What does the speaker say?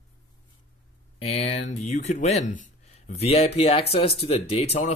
And you could win VIP access to the Daytona